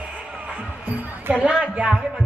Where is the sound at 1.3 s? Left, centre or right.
Right.